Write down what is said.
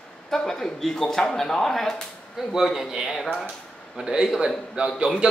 Tức là cái gì cột sống là nó hết, cái quơ nhẹ nhẹ đó mà để ý cái mình rồi chụm chân.